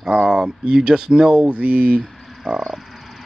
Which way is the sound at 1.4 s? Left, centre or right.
Right.